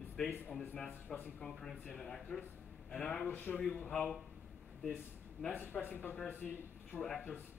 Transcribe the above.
It's based on this message passing concurrency and actors. And I will show you how this message passing concurrency through actors.